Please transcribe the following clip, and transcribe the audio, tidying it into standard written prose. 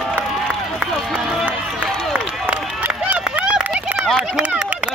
All right, Coop.